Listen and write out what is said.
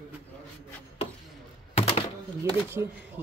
और ये देखिए।